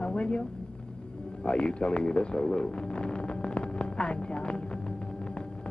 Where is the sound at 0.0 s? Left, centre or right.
Left.